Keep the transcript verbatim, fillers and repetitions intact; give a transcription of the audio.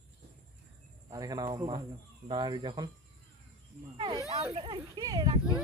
আর এখানে আমার মা দাঁড়াবি যখন।